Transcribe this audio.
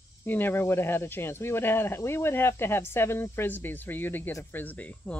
You never would have had a chance. We would have to have 7 Frisbees for you to get a Frisbee. Well,